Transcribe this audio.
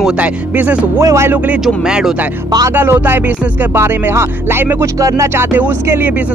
होता है। बिजनेस वो वालों के लिए जो मैड होता है, पागल होता है बिजनेस के बारे में। हाँ, लाइफ में कुछ करना चाहते हो उसके लिए बिजनेस।